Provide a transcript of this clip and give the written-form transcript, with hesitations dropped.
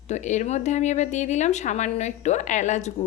তো এর মধ্যে আমি এবার দিয়ে দিলাম সামান্য একটু এলাচ গুঁড়ো।